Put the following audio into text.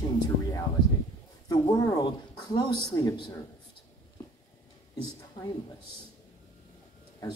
To reality. The world, closely observed, is timeless. As